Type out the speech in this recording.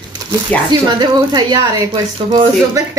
Mi piace. Sì, ma devo tagliare questo coso perché.